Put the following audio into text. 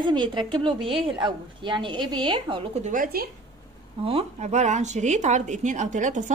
لازم يتركب له بيه الأول. يعني إيه بيه؟ هقول لكم دلوقتي اهو. عبارة عن شريط عرض 2 أو 3 سم.